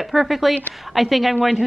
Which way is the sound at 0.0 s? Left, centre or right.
Centre.